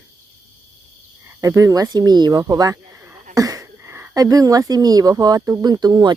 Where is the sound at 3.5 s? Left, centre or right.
Right.